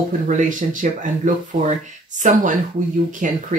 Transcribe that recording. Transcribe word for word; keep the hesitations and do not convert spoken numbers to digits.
Open relationship and look for someone who you can create.